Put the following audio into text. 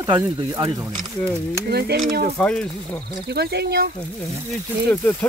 달리는 게 알이 좋네. 예, 이건 쌤요. 가에 있어서. 이건 쌤요. 예, 이